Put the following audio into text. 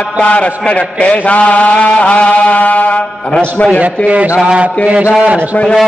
रश्मयः केशाः। रश्मयः केशाः केशा रश्मयो।